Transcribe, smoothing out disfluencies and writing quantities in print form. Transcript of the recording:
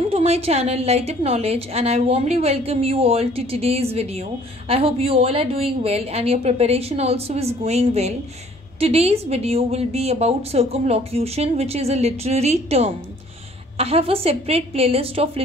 To my channel Light Up Knowledge, and I warmly welcome you all to today's video. I hope you all are doing well and your preparation also is going well. Today's video will be about circumlocution, which is a literary term. I have a separate playlist of